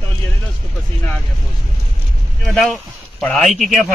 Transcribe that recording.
तौलिया दे दो, उसको पसीना आ गया पोछ लो। ये बताओ पढ़ाई के क्या।